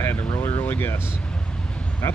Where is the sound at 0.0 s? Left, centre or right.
Left.